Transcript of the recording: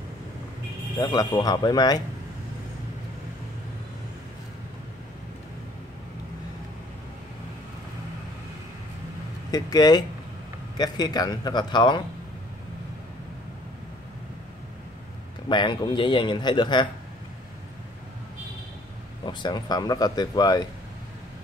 Rất là phù hợp với máy. Thiết kế các khía cạnh rất là thoáng, các bạn cũng dễ dàng nhìn thấy được ha. Một sản phẩm rất là tuyệt vời.